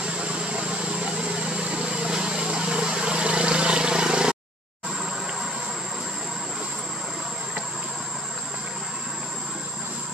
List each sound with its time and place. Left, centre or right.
0.0 s vehicle: right